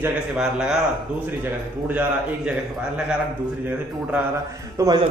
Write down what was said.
जगह से वायर लगा रहा, दूसरी जगह से टूट जा रहा, एक जगह से वायर लगा रहा, दूसरी जगह से टूट रहा। तो भाई साहब।